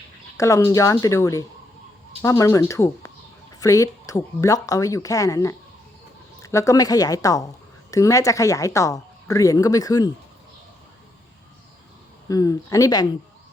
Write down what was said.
ก็ลองย้อนไปดูดิ ว่ามันเหมือนถูก freeze ถูกบล็อกเอาไว้อยู่แค่นั้นน่ะ แล้วก็ไม่ขยายต่อ ถึงแม้จะขยายต่อ เหรียญก็ไม่ขึ้น อันนี้แบ่ง